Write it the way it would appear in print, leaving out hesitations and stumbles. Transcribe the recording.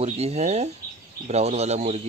मुर्गी है, ब्राउन वाला मुर्गी।